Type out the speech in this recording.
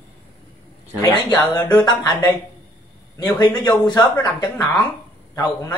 Thầy nói giờ đưa tấm hình đi, nhiều khi nó vô shop nó làm trắng nõn. Trời, còn nói.